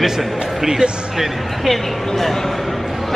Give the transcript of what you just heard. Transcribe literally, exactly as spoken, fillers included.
Listen, please. Kenny. Kenny, yeah.